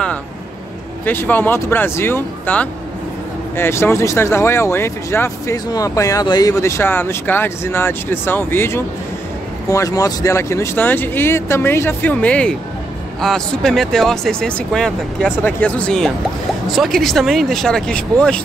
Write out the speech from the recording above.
Festival Moto Brasil, tá? Estamos no stand da Royal Enfield, já fez um apanhado aí, vou deixar nos cards e na descrição o vídeo com as motos dela aqui no stand. E também já filmei a Super Meteor 650, que é essa daqui azulzinha. Só que eles também deixaram aqui exposto.